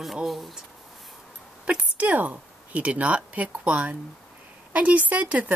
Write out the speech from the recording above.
Old. But still he did not pick one, and he said to